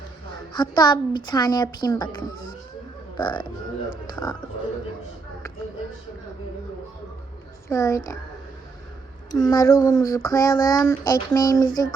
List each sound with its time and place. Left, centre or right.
0.5 s child singing: centre
3.2 s speech: centre
4.1 s child singing: centre
7.7 s child singing: centre
9.3 s child singing: centre